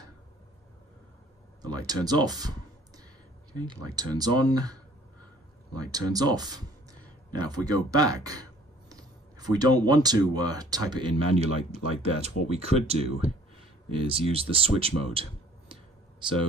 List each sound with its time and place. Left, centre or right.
1.6 s speech: centre
3.5 s speech: centre
15.7 s a sound: centre